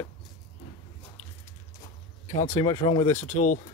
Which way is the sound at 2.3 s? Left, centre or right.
Left.